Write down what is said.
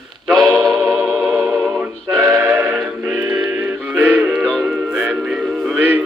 Don't stand me Please don't stand me, please.